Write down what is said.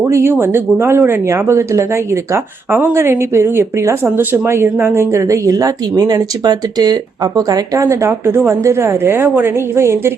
தோழியும் வந்து குணாலோட ஞாபகத்துல தான் இருக்கா. அவங்க ரெண்டு பேரும் எப்படிலாம் சந்தோஷமா இருந்தாங்கிறத எல்லாத்தையுமே நினைச்சு பார்த்துட்டு அப்போ கரெக்டா அந்த டாக்டரும் வந்துடுறாரு. உடனே இவன்.